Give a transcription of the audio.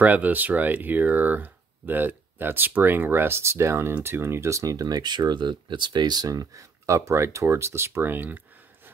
Crevice right here that that spring rests down into, and you just need to make sure that it's facing upright towards the spring.